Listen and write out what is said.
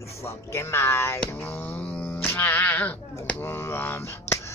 Fucking mind.